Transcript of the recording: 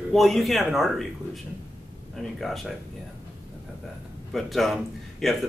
Well, you can have an artery occlusion. I mean, gosh, I've had that. But yeah, if the